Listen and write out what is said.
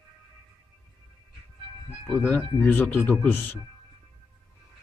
Bu da 139.